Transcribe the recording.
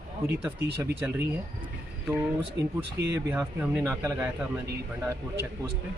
पूरी तफ्तीश अभी चल रही है, तो उस इनपुट्स के बिहाफ पे हमने नाका लगाया था हमारी भंडारकोट चेक पोस्ट पे।